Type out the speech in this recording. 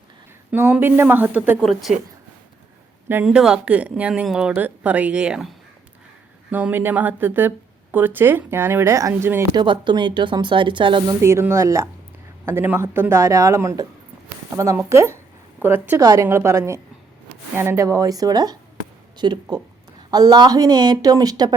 നോമ്പിന്റെ മഹത്വത്തെക്കുറിച്ച് രണ്ട് വാക്ക് ഞാൻ നിങ്ങളോട് പറയുകയാണ്. നോമ്പിന്റെ മഹത്വത്തെക്കുറിച്ച് ഞാനിവിടെ 5 മിനിറ്റോ 10 മിനിറ്റോ സംസാരിച്ചാലൊന്നും തീരുന്നതല്ല. അതിന് മഹത്വം ധാരാളമുണ്ട്. അപ്പോൾ നമുക്ക് കുറച്ച് കാര്യങ്ങൾ പറഞ്ഞ് ഞാൻ എന്റെ വോയിസ് ഇവിടെ ചുരുക്കും. അള്ളാഹുവിന് ഏറ്റവും ഇഷ്ടപ്പെട്ട